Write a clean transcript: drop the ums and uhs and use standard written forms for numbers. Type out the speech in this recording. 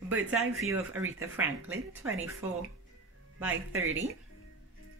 Bird's eye view of Aretha Franklin, 24 by 30.